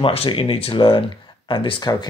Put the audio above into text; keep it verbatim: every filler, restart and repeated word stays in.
Much that you need to learn, and this calculator.